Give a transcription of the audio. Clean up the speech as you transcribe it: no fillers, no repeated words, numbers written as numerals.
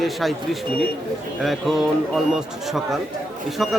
37 minute, এখন almost সকাল। এই সকাল।